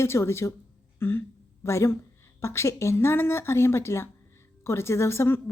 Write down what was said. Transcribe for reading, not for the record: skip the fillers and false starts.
ചോദിച്ചു. വരും, പക്ഷെ എന്നാണെന്ന് അറിയാൻ പറ്റില്ല. കുറച്ച് ദിവസം.